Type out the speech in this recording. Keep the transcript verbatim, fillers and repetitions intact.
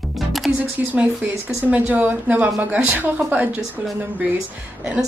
Please excuse my face kasi medyo namamaga siya, kakapa-adjust ko lang ng brace. And